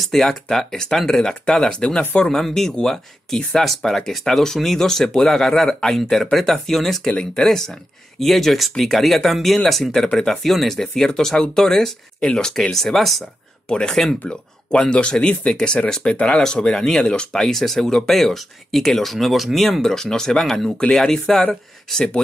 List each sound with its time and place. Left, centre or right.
0.0 s speech: centre
7.1 s speech: centre
13.7 s speech: centre